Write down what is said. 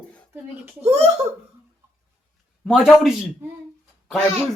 तुम्ही घेतली. माझ्या आवडीची. काय बोल.